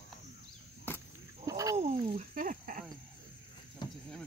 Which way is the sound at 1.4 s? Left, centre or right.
Centre.